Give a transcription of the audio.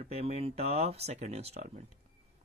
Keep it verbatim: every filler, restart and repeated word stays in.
Payment of second installment.